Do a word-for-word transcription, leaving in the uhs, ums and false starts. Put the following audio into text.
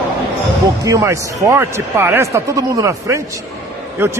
Um pouquinho mais forte, parece, tá todo mundo na frente. Eu